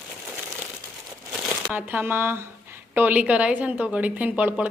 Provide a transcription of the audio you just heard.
માથામાં ટોલી કરાઈ છે ને તો ઘડીક થઈને પળપળ.